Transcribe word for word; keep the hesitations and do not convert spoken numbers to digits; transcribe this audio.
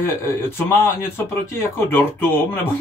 Co má něco proti jako dortům, nebo